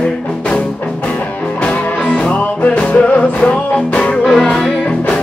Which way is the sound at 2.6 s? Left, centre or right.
Left.